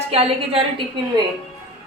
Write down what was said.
क्या लेके जा रहे टिफिन में?